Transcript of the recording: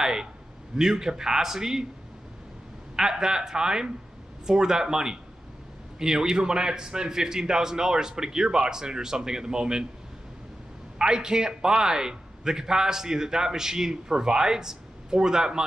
New capacity at that time for that money. You know, even when I have to spend $15,000 to put a gearbox in it or something at the moment, I can't buy the capacity that that machine provides for that money.